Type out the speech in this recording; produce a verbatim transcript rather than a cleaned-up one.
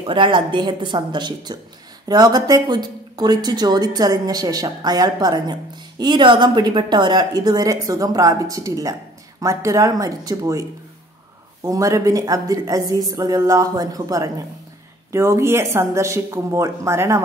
ഒരാൾ അദ്ദേഹത്തെ സന്ദർശിച്ചു. രോഗത്തെ കുറിച്ച് ചോദിച്ചറിഞ്ഞ ശേഷം അയാൾ പറഞ്ഞു, ഈ രോഗം പിടിപെട്ട ഒരാൾ ഇതുവരെ സുഖം പ്രാപിച്ചിട്ടില്ല. മറ്റൊരാൾ മരിച്ചുപോയി. ഉമർ ബിൻ അബ്ദുൽ അസീസ് റളിയല്ലാഹു അൻഹു പറഞ്ഞു, രോഗിയെ സന്ദർശിക്കുമ്പോൾ മരണ